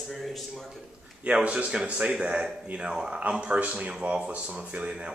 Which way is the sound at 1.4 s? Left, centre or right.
Right.